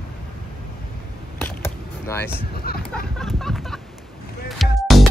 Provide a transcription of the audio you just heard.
Nice.